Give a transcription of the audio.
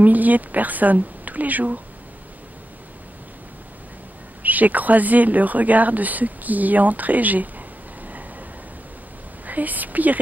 Milliers de personnes tous les jours. J'ai croisé le regard de ceux qui y entraient, j'ai respiré.